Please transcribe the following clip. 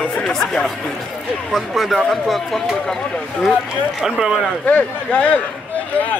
Fimen siga. Ann pran, ann pran kamikaz. Ann pran, man. Hey, Gaël.